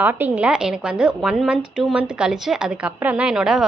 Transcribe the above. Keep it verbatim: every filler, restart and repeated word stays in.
ஸ்டார்டிங்கில் எனக்கு வந்து one month two month கழிச்சு அதுக்கப்புறம் தான் என்னோட.